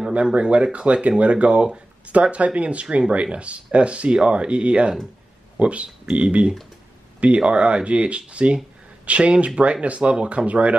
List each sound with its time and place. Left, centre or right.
0.1 s speech: right